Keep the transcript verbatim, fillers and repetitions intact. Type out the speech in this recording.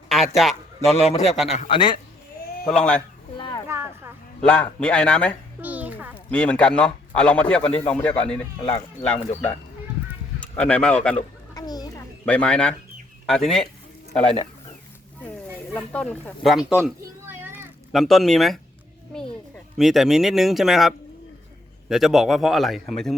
อาจจะลองลองมาเทียบกันอ่ะ อันนี้ทดลองอะไร ราก รากค่ะ รากมีไอน้ำไหม มีค่ะ มีเหมือนกันเนาะเอาลองมาเทียบกันดิลองมาเทียบกันอันนี้ดิรากรากมันยกได้ อันไหนมากกว่ากันลูก อันนี้ค่ะ ใบไม้นะอ่ะทีนี้อะไรเนี่ย เอ่อลำต้นค่ะ ลำต้นลำต้นมีไหม มีค่ะ มีแต่มีนิดนึงใช่ไหมครับ เดี๋ยวจะบอกว่าเพราะอะไรทำไมถึง